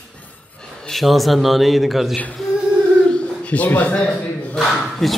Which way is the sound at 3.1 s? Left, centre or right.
Left.